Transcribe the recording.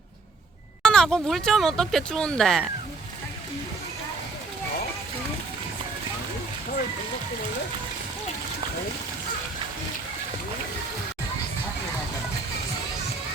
하나, 그거 물 채우면 어떡해, 추운데.